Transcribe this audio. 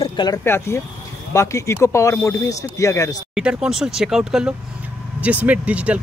Colour पे आती है। बाकी eco power mode भी इसमें दिया गया है। Meter console checkout कर लो, जिसमें डिजिटल।